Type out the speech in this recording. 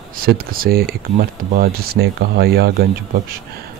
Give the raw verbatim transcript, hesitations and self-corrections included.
सिद्क से एक मर्तबा जिसने कहा, या गंज बख्श।